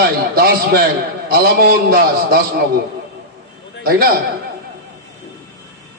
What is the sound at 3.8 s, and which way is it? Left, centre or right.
Speech, right.